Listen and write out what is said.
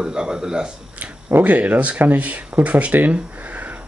Arbeit belasten. Okay, das kann ich gut verstehen.